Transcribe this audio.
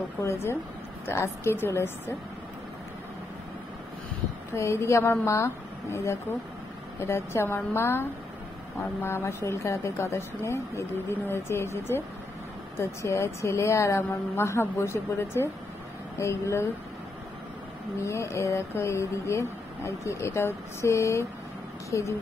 করেছে, তো আজকেই চলে এসছে। তো এইদিকে আমার মা, এই দেখো এটা হচ্ছে আমার মা। আমার মা আমার শরীর খারাপের কথা শুনে এই দুদিন হয়েছে এসেছে। তো ছেলে আর আমার মা বসে পড়েছে এইগুলো নিয়ে। এ দেখো এইদিকে আর কি, এটা হচ্ছে খেজুর।